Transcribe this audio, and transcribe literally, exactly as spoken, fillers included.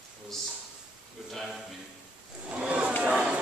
It was a good time for me.